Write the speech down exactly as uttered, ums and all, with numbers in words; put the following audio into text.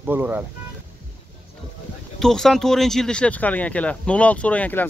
Bo'laveradi. To'qson to'rtinchi yilda ishlab chiqarilgan akalar. Nol olti so'ragan akalar.